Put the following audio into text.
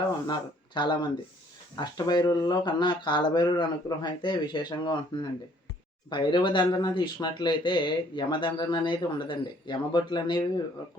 ఉన్నారు చాలామంది. అష్టభైరవుల్లో కన్నా కాలభైరవుడి అనుగ్రహం అయితే విశేషంగా ఉంటుందండి. భైరవ దండన తీసుకున్నట్లయితే యమదండన అనేది ఉండదండి. యమభట్లు అనేవి.